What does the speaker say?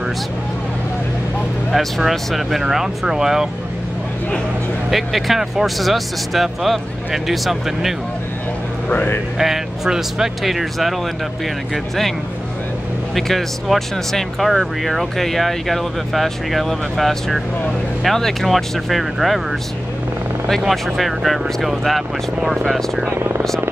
As for us that have been around for a while, it kind of forces us to step up and do something new. Right. And for the spectators, that'll end up being a good thing, because watching the same car every year, okay, yeah, you got a little bit faster, you got a little bit faster. Now they can watch their favorite drivers. They can watch their favorite drivers go that much more faster with something.